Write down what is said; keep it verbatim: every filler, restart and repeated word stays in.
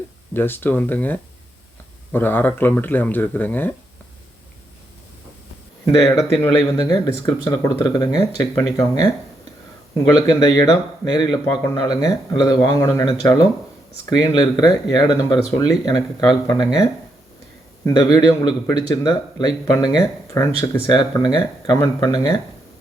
Just வந்துங்க ஒரு அரை கிலோமீட்டர்லேயே அமைஞ்சிருக்குதுங்க. இந்த இடத்தின் விலை வந்துங்க டிஸ்கிரிப்ஷனில் கொடுத்துருக்குதுங்க, செக் பண்ணிக்கோங்க. உங்களுக்கு இந்த இடம் நேரில் பார்க்கணுன்னாலுங்க அல்லது வாங்கணும்னு நினச்சாலும் ஸ்க்ரீனில் இருக்கிற ஏடு நம்பரை சொல்லி எனக்கு கால் பண்ணுங்கள். இந்த வீடியோ உங்களுக்கு பிடிச்சிருந்தால் லைக் பண்ணுங்கள், ஃப்ரெண்ட்ஸுக்கு ஷேர் பண்ணுங்கள், கமெண்ட் பண்ணுங்கள்.